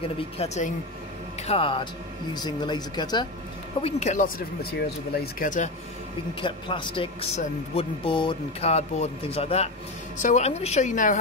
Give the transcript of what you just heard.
Going to be cutting card using the laser cutter, but we can cut lots of different materials with the laser cutter. We can cut plastics and wooden board and cardboard and things like that. So I'm going to show you now how